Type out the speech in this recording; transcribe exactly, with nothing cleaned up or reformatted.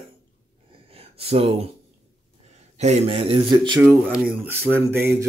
So, hey, man, is it true? I mean, Slim Danger.